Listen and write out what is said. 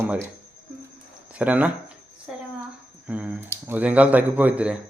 మరి, సరేనా? సరే. ఉదయం కాలం తగ్గిపోయిద్దిలే.